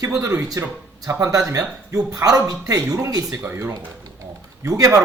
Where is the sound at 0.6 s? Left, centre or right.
Right.